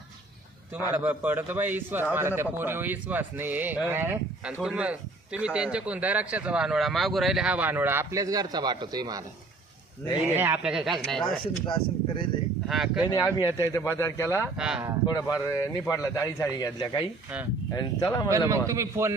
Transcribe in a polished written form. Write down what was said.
तुम्हाला पडतो बाई विश्वास, मला जाऊ दे ना पप्पा. त्या पोरीवर विश्वास नाही. आणि तुम्ही त्यांच्याकडून द्राक्षाचा वानोळा मागू राहिले, हा वानोळा आपल्याच घरचा वाटतोय मला. नाही, नाही, आपल्याकडे काहीच नाही. राशन राशन करेल. हा का? नाही नाही, आम्ही आता इथं बाजार केला, थोडाफार निफाडला, डाळी साडी घेतल्या काही. आणि चला म्हणलं मग. पण मग तुम्ही फोन.